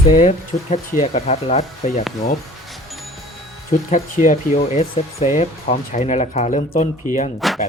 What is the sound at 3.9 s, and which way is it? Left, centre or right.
Speech, left.